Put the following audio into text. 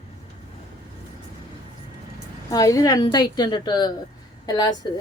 അതിൽ രണ്ട് ഐറ്റം ഉണ്ട് കേട്ടോ. എല്ലാ.